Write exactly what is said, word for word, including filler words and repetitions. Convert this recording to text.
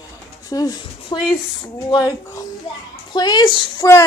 So please like, please friend.